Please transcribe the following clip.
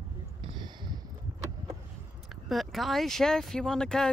But guys, yeah, if you want to go